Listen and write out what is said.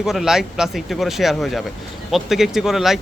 করে like plus একটি করে শেয়ার হয়ে যাবে। প্রত্যেকে একটি করে লাইক।